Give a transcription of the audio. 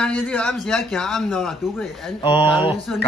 你暗时爱行暗路啦，拄过。哦。